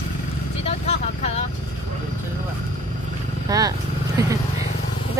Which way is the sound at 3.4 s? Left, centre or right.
Centre.